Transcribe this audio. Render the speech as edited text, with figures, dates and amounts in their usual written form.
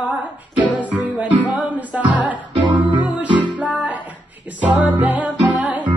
Chemistry right from the start. Ooh, she fly, you're so damn fine.